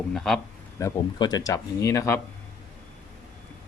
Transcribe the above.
นะครับ แล้วผมก็จะจับอย่างนี้นะครับ